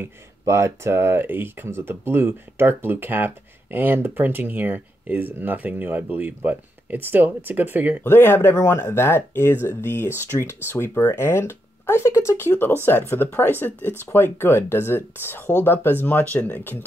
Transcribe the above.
But he comes with a blue, dark blue cap, and the printing here is nothing new, I believe, but it's a good figure. Well, there you have it, everyone. That is the Streetsweeper, and I think it's a cute little set. For the price, it's quite good. Does it hold up as much and